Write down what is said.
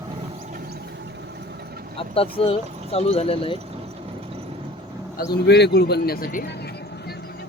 आत्ताच चालू झालेलं आहे, अजून वेळ आहे गुळ बनण्यासाठी.